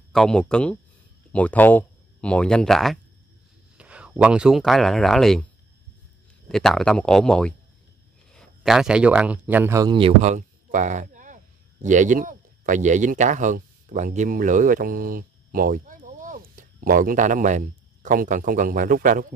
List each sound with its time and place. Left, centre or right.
0.1 s speech: centre
6.5 s speech: centre; by 19.2 s right